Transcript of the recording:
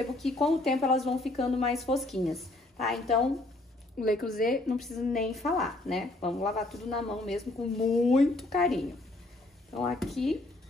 Que com o tempo elas vão ficando mais fosquinhas, tá? Então, o Le Creuset não preciso nem falar, né? Vamos lavar tudo na mão mesmo, com muito carinho. Então, aqui.